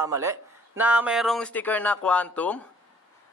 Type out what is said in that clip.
Na mayroong sticker na Quantum.